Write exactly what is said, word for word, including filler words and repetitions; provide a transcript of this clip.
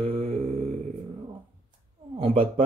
en bas de page.